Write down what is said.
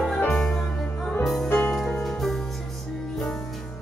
To sleep.